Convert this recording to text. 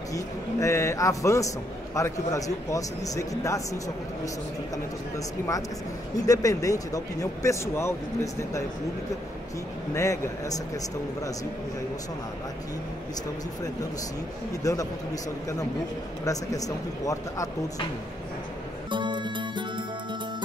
Que avançam para que o Brasil possa dizer que dá sim sua contribuição no enfrentamento às mudanças climáticas, independente da opinião pessoal do presidente da República, que nega essa questão no Brasil, como Jair Bolsonaro. Aqui estamos enfrentando sim e dando a contribuição de Pernambuco para essa questão que importa a todos no mundo.